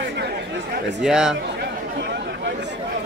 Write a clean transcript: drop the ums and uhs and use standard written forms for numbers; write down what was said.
Παιδιά.